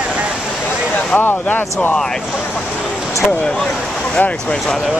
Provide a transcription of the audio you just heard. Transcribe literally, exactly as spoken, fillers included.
Oh, that's why. That explains why they